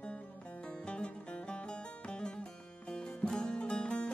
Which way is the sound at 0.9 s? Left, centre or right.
Centre.